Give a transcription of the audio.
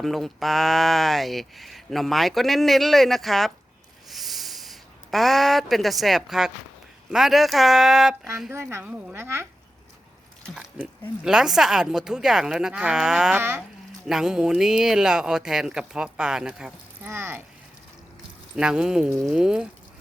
ลงไป หน่อไม้ก็เน้นๆเลยนะครับ ป้าดเป็นตะแสบครับ มาเด้อครับ ตามด้วยหนังหมูนะคะ ล้างสะอาดหมดทุกอย่างแล้วนะครับ ล้าง หนังหมูนี่เราเอาแทนกระเพาะปลานะครับ ใช่ หนังหมู